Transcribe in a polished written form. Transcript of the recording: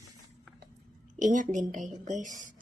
Ingat din kayo, guys.